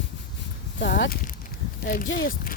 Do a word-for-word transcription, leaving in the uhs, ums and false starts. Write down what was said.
Tak. E, Gdzie jest?